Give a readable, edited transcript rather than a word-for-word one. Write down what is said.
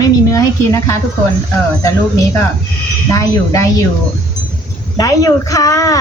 ไม่มีเนื้อให้กินนะคะ ทุกคน แต่ลูกนี้ก็ได้อยู่ได้อยู่ ได้อยู่ค่ะ